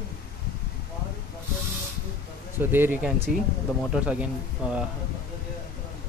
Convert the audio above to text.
So there you can see the motors again.